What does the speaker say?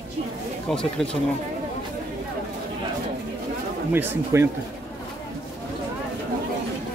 Calça tradicional. 1,50.